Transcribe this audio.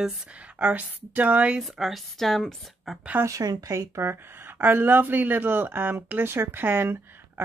Our dies, our stamps, our pattern paper, our lovely little glitter pen,